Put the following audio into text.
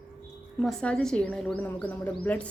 massage ചെയ്യുന്നതിലൂടെ നമുക്ക് നമ്മുടെ ബ്ലഡ്